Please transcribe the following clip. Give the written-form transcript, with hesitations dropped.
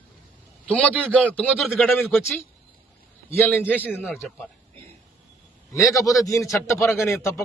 తుంగతుర్తి గడ్డ మీదకి వచ్చి ఇవాళ నేను చేసింది నాకు చెప్పాలి. లేకపోతే దీని చట్టపరంగా నేను తప్ప.